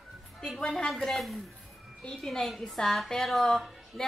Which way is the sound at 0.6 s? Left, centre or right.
Centre.